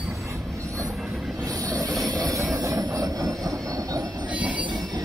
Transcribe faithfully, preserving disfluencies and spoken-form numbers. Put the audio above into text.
(no speech)